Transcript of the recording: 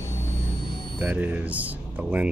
That is the lens.